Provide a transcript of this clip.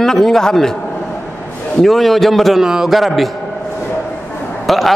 Nag ñi nga xam ne ñoo jëmbatoon garab bi.